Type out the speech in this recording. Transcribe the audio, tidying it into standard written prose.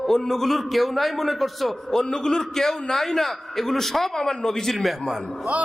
অন্যগুলোর কেউ নাই মনে করছো? অন্যগুলোর কেউ নাই না, এগুলো সব আমার নবীজির মেহমান।